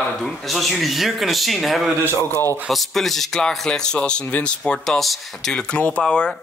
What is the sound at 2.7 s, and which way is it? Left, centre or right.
A man's voice, centre.